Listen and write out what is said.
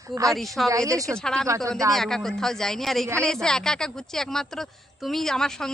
কুবারি সব এদেরকে ছাড়া আমি কোনোদিনই একা কোথাও যাইনি। আর এখানে এসে একা একা ঘুরছি, একমাত্র তুমি আমার সঙ্গে।